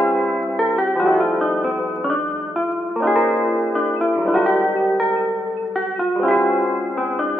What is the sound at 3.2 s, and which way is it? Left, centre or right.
Music, left.